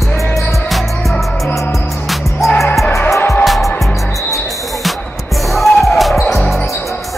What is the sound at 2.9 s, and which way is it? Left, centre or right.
Music, left.